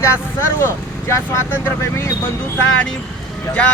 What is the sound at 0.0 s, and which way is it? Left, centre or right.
Speech, left.